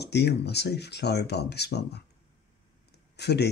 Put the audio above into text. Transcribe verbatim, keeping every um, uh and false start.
Alltid gömma sig, förklarar Bambis mamma. För dig.